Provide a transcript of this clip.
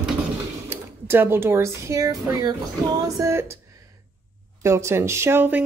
Double doors here for your closet. Built-in shelving.